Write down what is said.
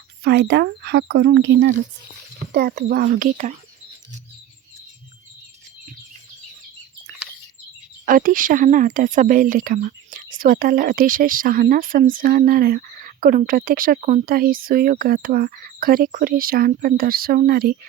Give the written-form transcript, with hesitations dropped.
फायदा हा करून घेणारच, त्यात वावगे काय? अतिशहाणा त्याचा बैल रिकामा. स्वतःला अतिशय शहाणा समजणाऱ्याकडून प्रत्यक्षात कोणताही सुयोग्य अथवा खरेखुरे शहाणपण दर्शवणारे.